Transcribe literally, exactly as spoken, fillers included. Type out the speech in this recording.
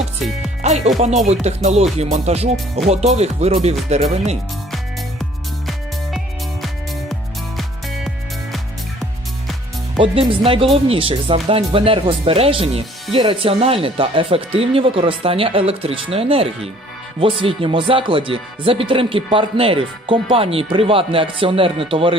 А й опановують технологію монтажу готових виробів з деревини. Одним з найголовніших завдань в енергозбереженні є раціональне та ефективне використання електричної енергії. В освітньому закладі за підтримки партнерів компанії «Приватне акціонерне товариство»